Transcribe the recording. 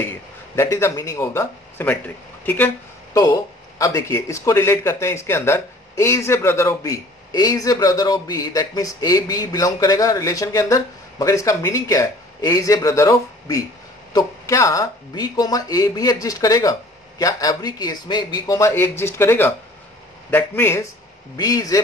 That is the meaning of the symmetric. ठीक है, तो अब देखिए इसको रिलेट करते हैं इसके अंदर। A is a brother of B, A is a brother of B, that means A B belong करेगा रिलेशन के अंदर, मगर इसका मीनिंग क्या है? A is a brother of B। तो क्या B comma A भी एग्जिस्ट करेगा? क्या एवरी केस में B comma A exist करेगा? That means B is a